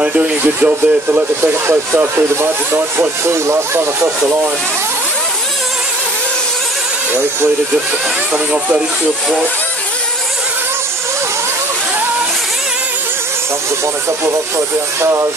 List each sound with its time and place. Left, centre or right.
0.0 s speech: right
2.1 s speech: right
15.0 s speech: right